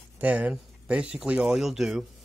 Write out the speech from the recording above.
Then, basically all you'll do